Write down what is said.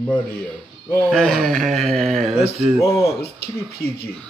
Murder you. Whoa, Hey, let's keep it PG.